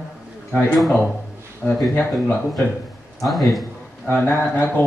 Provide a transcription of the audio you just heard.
Yêu cầu tùy theo từng loại công trình. Đó thì NACO.